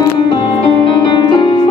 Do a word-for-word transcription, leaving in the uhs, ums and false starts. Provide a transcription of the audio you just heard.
(no speech)